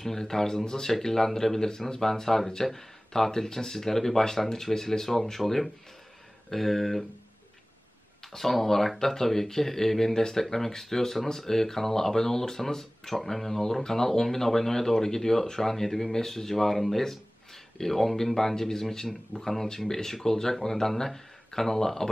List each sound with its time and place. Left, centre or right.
0.0 s speech: centre
8.3 s speech: centre